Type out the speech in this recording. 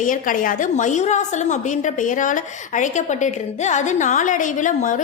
பெயர் கிடையாது. மயூராசலம் அப்படின்ற பெயரால் அழைக்கப்பட்டுட்டு இருந்து அது நாளடைவில்